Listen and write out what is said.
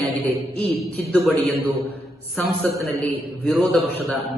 ಆಗಿದೆ ಈ ತಿದ್ದುಪಡಿ ಎಂದು ಸಂಸತ್ತಿನಲ್ಲಿ ವಿರೋಧ ಪಕ್ಷದ.